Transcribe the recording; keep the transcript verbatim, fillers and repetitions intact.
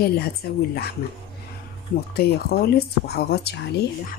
اللي هتسوي اللحمة. موطيه خالص وهغطي عليه. اللحمة.